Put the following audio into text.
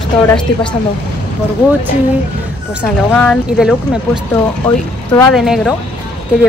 Ahora estoy pasando por Gucci, por Saint Laurent y de look me he puesto hoy toda de negro, que